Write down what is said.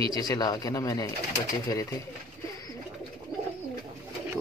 नीचे से ला के ना मैंने बच्चे फेरे थे। तो।